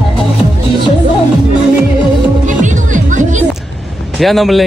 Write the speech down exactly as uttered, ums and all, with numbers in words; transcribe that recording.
ཡ་རྣམ་པ་ལྷན།